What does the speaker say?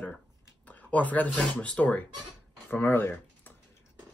Oh, I forgot to finish my story from earlier.